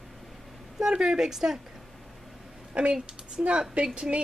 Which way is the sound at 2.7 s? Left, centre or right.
Right.